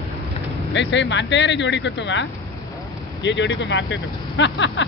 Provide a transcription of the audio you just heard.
नहीं, सही मानते हैं यार ये जोड़ी को तुम। हाँ, ये जोड़ी को मानते तुम।